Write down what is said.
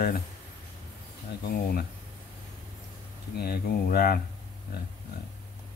Này. Đây, có nguồn này, nghe có nguồn ra này. Đây, đây.